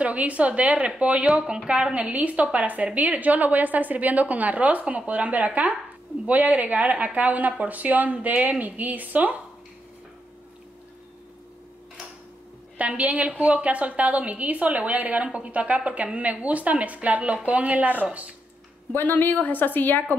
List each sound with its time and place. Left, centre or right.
0.0 s a woman's voice: right
12.7 s a woman's voice: right
18.9 s a woman's voice: left